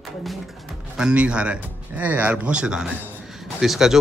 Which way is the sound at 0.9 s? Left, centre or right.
Centre.